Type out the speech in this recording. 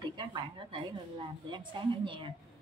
Thì các bạn có thể làm để ăn sáng ở nhà.